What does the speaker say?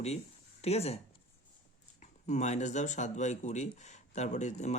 ঠিক আছে, মাইনাস দাও 7/20, তারপরে।